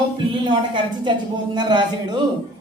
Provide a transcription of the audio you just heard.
పిల్లి నోట కరిచి చచ్చిపోతుందని రాసాడు.